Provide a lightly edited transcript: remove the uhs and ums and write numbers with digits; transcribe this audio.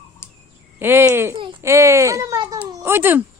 เอ้เอ้ มันมาตรงนี้ อุ้ยตึม